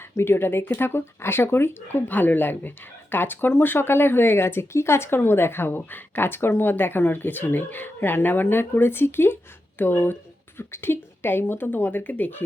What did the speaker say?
ভিডিওটা দেখতে থাকো, আশা করি খুব ভালো লাগবে। কাজকর্ম সকালের হয়ে গেছে, কি কাজকর্ম দেখাবো? কাজকর্ম আর দেখানোর কিছু নেই। রান্নাবান্না করেছি কি, তো ঠিক টাইম মতন তোমাদেরকে দেখিয়ে।